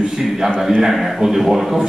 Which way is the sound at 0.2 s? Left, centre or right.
Centre.